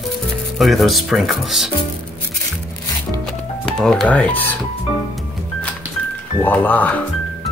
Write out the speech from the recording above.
Look at those sprinkles. All right. Voila.